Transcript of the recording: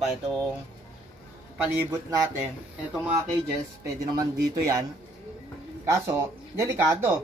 Pa itong palibot natin. Itong mga cages, pwede naman dito yan. Kaso, delikado.